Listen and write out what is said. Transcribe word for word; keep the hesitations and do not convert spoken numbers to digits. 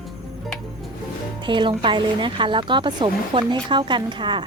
เทลงไปเลยนะคะ แล้วก็ผสมคนให้เข้ากันค่ะ